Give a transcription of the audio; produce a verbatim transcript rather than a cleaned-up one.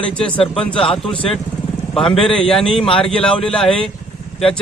चे सरपंच अतुल शेठ भांबेरे यांनी मार्गी लावलेला आहे. त्याच्या.